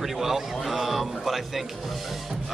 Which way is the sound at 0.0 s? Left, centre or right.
Centre.